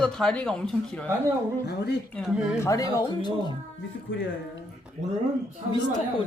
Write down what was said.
다리가 엄청 길어요. 아니야, 오늘 방울이 예, 금요일. 다리가 엄청 미스 코리아야. 오늘은 미스터.